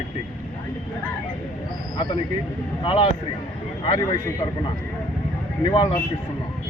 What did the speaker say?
వ్యక్తి. అతనికి కాళహస్తి ఆర్యవైశ్యుల తరపున నివాళులు అర్పిస్తున్నాం.